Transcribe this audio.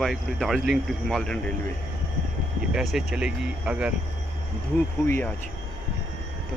Darjeeling to Himalayan railway ये ऐसे चलेगी अगर धूप हुई आज तो।